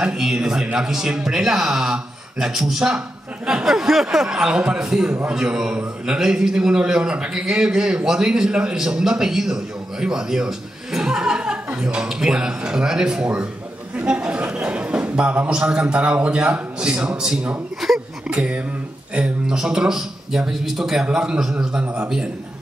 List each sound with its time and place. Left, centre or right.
0.0 s a man's voice: centre
17.7 s speech: centre
18.3 s a man's voice: centre
21.8 s a man's voice: right